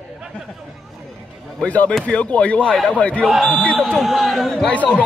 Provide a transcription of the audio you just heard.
Bây giờ bên phía của Hiếu Hải đang phải thi đấu cực kỳ tập trung. Ngay sau đó.